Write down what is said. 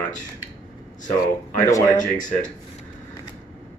Much. So I don't want to jinx it.